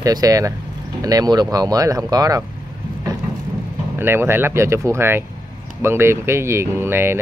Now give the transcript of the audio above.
Theo xe nè, anh em mua đồng hồ mới là không có đâu. Anh em có thể lắp vào cho Full 2. Ban đêm cái viền này.